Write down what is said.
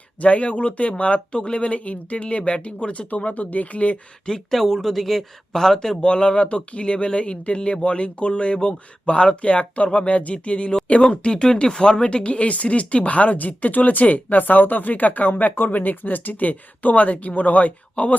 জায়গাগুলোতে মারাত্মক লেভেলে ইন্টেন্ট নিয়ে ব্যাটিং করেছে, তোমরা তো দেখলে। ঠিক তাই উল্টো দিকে ভারতের বলাররা তো কী লেভেলে ইন্টেন্ট নিয়ে বোলিং করলো এবং ভারতকে একতরফা ম্যাচ জিতিয়ে দিল। এবং টি-20 ফরম্যাটে কি এই সিরিজটি ভারত জিততে চলেছে, না south Africa comeback করবে নেক্সট ম্যাচটিতে? তোমাদের কি মনে হয়? অবশ্যই।